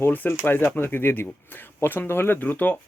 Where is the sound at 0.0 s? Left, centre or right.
Left.